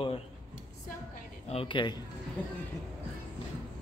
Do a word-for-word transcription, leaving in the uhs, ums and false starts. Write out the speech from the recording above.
Self-guided. Okay.